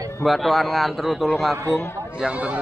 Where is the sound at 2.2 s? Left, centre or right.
Centre.